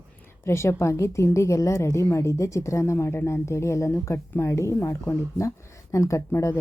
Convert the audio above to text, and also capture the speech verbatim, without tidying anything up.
Fresh up ಆಗಿ ತಿಂಡಿಗೆಲ್ಲ ready ಮಾಡಿದ್ದೆ. ಚಿತ್ರಾನ್ನ ಮಾಡೋಣ ಅಂತೇಳಿ ಎಲ್ಲನೂ ಕಟ್ ಮಾಡಿ ಮಾಡ್ಕೊಂಡಿದ್ನ. ನಾನು ಕಟ್ ಮಾಡೋದು.